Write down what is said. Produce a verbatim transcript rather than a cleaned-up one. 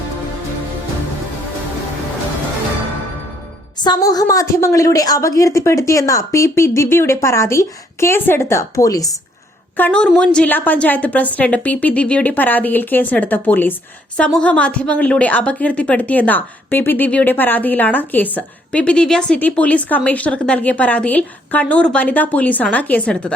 സമൂഹ മാധ്യമങ്ങളിലൂടെ അപകീർത്തിപ്പെടുത്തിയെന്ന P P ദിവ്യയുടെ പരാതി കേസെടുത്ത് പോലീസ്. കണ്ണൂർ മുൻ ജില്ലാ പഞ്ചായത്ത് president P P ദിവ്യയുടെ പരാതിയിൽ കേസെടുത്ത പോലീസ്. സമൂഹ മാധ്യമങ്ങളിലൂടെ അപകീർത്തിപ്പെടുത്തിയെന്ന പി പി ദിവ്യയുടെ പരാതിയിലാണ് case. P P ദിവ്യ സിറ്റി പോലീസ് കമ്മീഷണർക്ക് നൽകിയ പരാതിയിൽ കണ്ണൂർ വനിതാ പോലീസാണ് കേസെടുത്തത്.